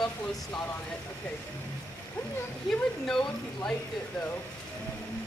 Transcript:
Buffalo snot on it. Okay. Come here. He would know if he liked it though.